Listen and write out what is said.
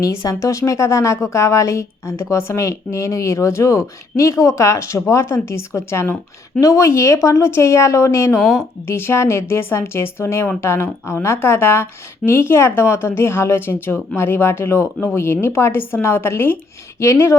నీ సంతోషమే కదా నాకు కావాలి. అందుకోసమే నేను ఈరోజు నీకు ఒక శుభవార్తను తీసుకొచ్చాను. నువ్వు ఏ పనులు చేయాలో నేను దిశానిర్దేశం చేస్తూనే ఉంటాను, అవునా కాదా? నీకే అర్థమవుతుంది, ఆలోచించు. మరి వాటిలో నువ్వు ఎన్ని పాటిస్తున్నావు తల్లి? ఎన్ని